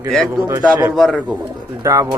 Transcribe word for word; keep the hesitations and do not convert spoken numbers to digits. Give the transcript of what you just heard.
একদম ডাবল বারের কবুতর। ডাবল।